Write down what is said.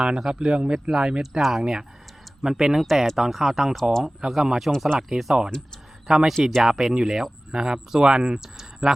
นะครับ เรื่องเม็ดลายเม็ดด่างเนี่ย มันเป็นตั้งแต่ตอนข้าวตั้งท้อง แล้วก็มาช่วงสลัดเกสร ถ้าไม่ฉีดยาเป็นอยู่แล้วนะครับ ส่วนรา